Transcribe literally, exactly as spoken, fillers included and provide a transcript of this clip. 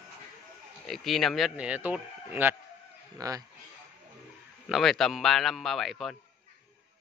Ki năm nhất này nó tốt ngật. Đây. Nó phải tầm ba mươi lăm ba mươi bảy phân.